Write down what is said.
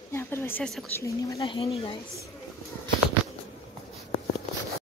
यहाँ पर वैसे ऐसा कुछ लेने वाला है नहीं गाइस।